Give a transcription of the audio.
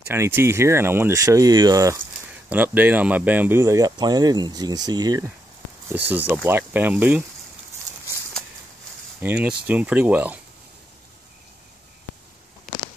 Tiny T here, and I wanted to show you an update on my bamboo that I got planted. And as you can see here, this is the black bamboo, and it's doing pretty well.